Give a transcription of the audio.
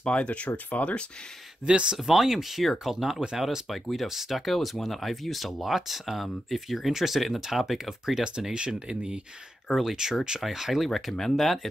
By the Church Fathers. This volume here, called Not Without Us by Guido Stucco, is one that I've used a lot. If you're interested in the topic of predestination in the early church, I highly recommend that.